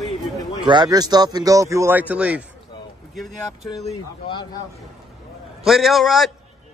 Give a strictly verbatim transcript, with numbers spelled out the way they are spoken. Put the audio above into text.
Grab your stuff and go if you would like to leave. We're giving you the opportunity to leave. Go out house. Play the L, Rod.